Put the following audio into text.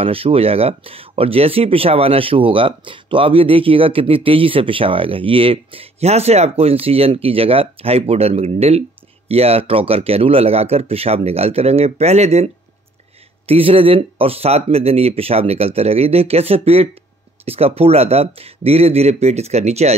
आना शुरू हो जाएगा। और जैसे ही पेशाब आना शुरू होगा तो आप ये देखिएगा कितनी तेज़ी से पेशाब आएगा। ये यहाँ से आपको इंसीजन की जगह हाइपोडर्मिक निडल या ट्रॉकर कैनुला लगाकर पेशाब निकालते रहेंगे। पहले दिन, तीसरे दिन और सातवें दिन ये पेशाब निकलते रहेगा। ये देखिए कैसे पेट इसका फूल रहा था, धीरे धीरे पेट इसका नीचे आ।